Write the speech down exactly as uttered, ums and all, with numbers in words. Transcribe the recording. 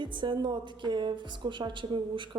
І це нотки з кошачими вушками.